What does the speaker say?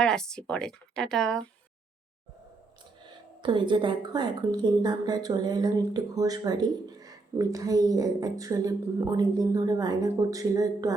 আসছি পরে, টাটা। তো এই যে দেখো, এখন কিন্তু আমরা চলে এলাম একটু ঘোষবাড়ি। মিঠাই অ্যাকচুয়ালি অনেক দিন ধরে বায়না করছিল একটু।